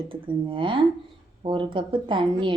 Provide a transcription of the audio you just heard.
எடுத்துக்கோங்க. ஒரு கப்பு தண்ணி.